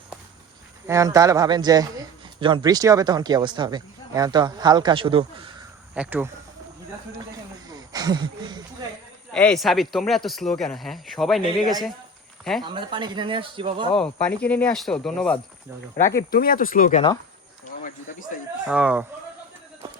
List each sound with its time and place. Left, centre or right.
0.9 s speech: centre
5.9 s speech: centre
7.9 s speech: centre
9.3 s speech: centre
11.4 s speech: centre
13.9 s speech: centre
16.1 s speech: left
18.6 s speech: centre